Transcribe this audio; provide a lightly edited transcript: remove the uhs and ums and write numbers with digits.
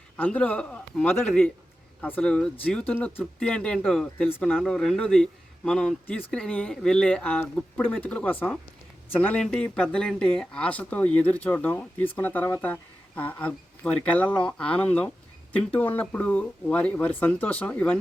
అందులో మొదటిది అసలు జీవితంలో తృప్తి అంటే ఏంటో తెలుసుకున్నాను. రెండోది మనం తీసుకుని వెళ్ళే ఆ గుప్పుడు మెతుకుల కోసం చిన్నలేంటి పెద్దలేంటి ఆశతో ఎదురు చూడడం, తీసుకున్న తర్వాత వారి కళ్ళల్లో ఆనందం, తింటూ ఉన్నప్పుడు వారి వారి సంతోషం, ఇవన్నీ.